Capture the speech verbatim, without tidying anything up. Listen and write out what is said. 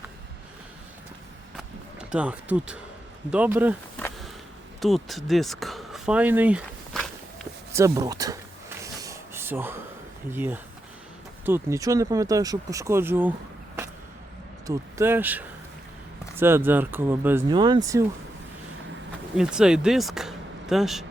Так, тут добре. Тут диск файний. Це бруд. Все, є. Тут нічого не пам'ятаю, що пошкоджував. Тут теж. Це дзеркало без нюансів. І цей диск теж.